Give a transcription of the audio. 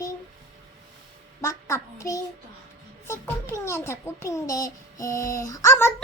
핑, 막가핑, 새콤핑이랑 달콤핑인데, 아, 맞다!